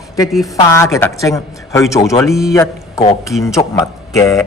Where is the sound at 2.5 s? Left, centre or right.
Centre.